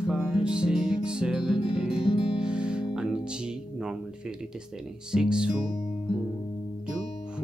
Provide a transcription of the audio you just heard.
5 6 7 8। अनि जी नर्मल फेरि त्यस्तै नै 6 4 4 2।